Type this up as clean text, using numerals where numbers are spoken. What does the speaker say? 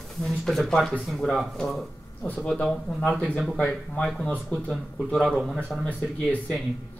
Nu e nici pe departe singura. O să vă dau un alt exemplu care e mai cunoscut în cultura română, și anume Serghei Esenin.